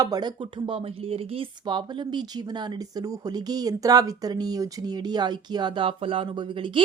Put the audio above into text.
ಬಡ ಕುಟುಂಬ ಮಹಿಳೆಯರಿಗೆ ಸ್ವಾವಲಂಬಿ ಜೀವನ ನಡೆಸಲು ಹೊಲಿಗೆ ಯಂತ್ರ ವಿತರಣೆ ಯೋಜನೆಯಡಿ ಆಯ್ಕೆಯಾದ ಫಲಾನುಭವಿಗಳಿಗೆ.